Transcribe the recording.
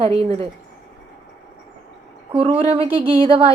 കരയുന്നത്. കുറൂരമ്മയ്ക്ക് ഗീത.